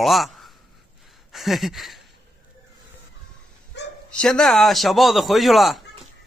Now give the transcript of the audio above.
了。现在啊，小豹子回去了。